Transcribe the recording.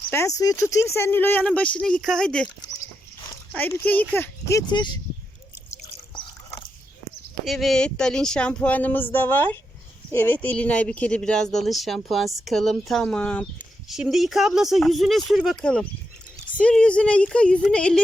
Ben suyu tutayım, sen Niloya'nın başını yıka hadi. Aybüke yıka, getir. Evet, Dalin şampuanımız da var. Evet, elini Aybüke'de biraz Dalin şampuan sıkalım. Tamam. Şimdi yıka ablası, yüzüne sür bakalım. Sür yüzüne, yıka yüzüne, elle.